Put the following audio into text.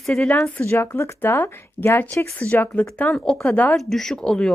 Hissedilen sıcaklık da gerçek sıcaklıktan o kadar düşük oluyor.